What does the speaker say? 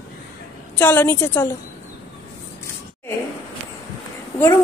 চলো নিচে চলো। গরু।